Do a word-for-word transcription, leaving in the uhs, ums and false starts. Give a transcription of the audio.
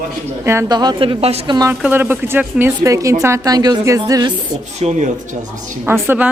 Yani daha tabii başka markalara bakacak mıyız? Belki internetten göz gezdiririz. Opsiyon yaratacağız biz şimdi. Aslında ben